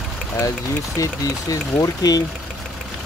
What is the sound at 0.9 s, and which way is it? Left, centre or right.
Speech, left.